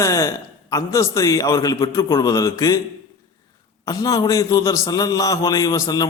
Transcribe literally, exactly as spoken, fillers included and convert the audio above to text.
அந்தஸ்தை அவர்கள் பெற்றுக்கொள்வதற்கு அல்லாஹுடைய தூதர் ஸல்லல்லாஹு அலைஹி வஸல்லம்.